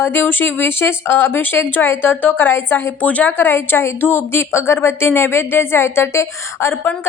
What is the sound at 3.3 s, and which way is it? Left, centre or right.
Speech, left.